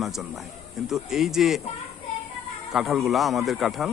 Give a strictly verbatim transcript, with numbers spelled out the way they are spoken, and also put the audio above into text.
জন্মায়। কিন্তু এই যে কাঁঠালগুলা, আমাদের কাঁঠাল।